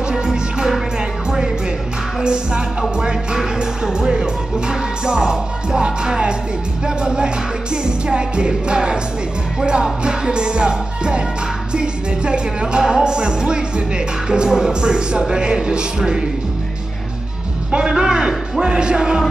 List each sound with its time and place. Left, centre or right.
0.1 s music: centre
2.2 s music: right
17.7 s music: centre